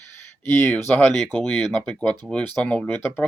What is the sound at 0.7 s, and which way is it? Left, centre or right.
Speech, left.